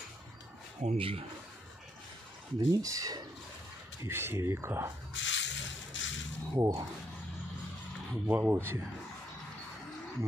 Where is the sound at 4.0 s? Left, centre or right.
Right.